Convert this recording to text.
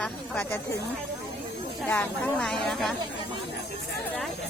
กว่าจะถึง ด่านข้างในนะคะ